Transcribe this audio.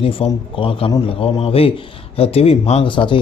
Uniform કાનૂન લગાવવામાં આવે તેવી માંગ સાથે.